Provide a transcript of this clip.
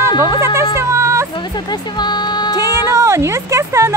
ん、ご無沙汰してます。ご無沙汰してます。 KNO ニュースキャスターの